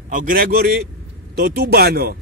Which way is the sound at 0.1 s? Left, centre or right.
Right.